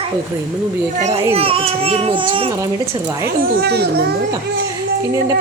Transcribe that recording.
ക്രീമൊന്നും ഉപയോഗിക്കാറായില്ല. അപ്പോൾ ചെറിയൊരു മൊരിച്ചിൽ മാറാൻ വേണ്ടി ചെറുതായിട്ടൊന്ന് തൂത്ത് വിടുന്നുണ്ട് കേട്ടോ. പിന്നെ എന്റെ.